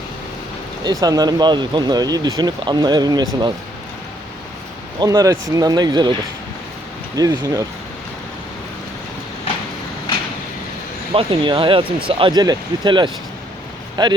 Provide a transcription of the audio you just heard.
İnsanların bazı konuları iyi düşünüp anlayabilmesi lazım. Onlar açısından da güzel olur diye düşünüyorum. Bakın ya, hayatımız acele, bir telaş. Her